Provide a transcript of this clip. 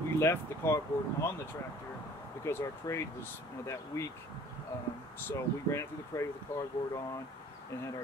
We left the cardboard on the tractor because our parade was, that week. So we ran it through the parade with the cardboard on and had our